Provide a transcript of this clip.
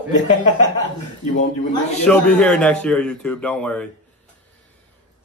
You won't. You wouldn't do it again? She'll be here next year, YouTube. Don't worry.